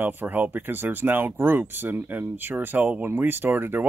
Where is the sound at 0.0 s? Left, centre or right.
Right.